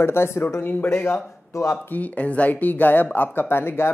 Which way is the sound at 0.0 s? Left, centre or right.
Left.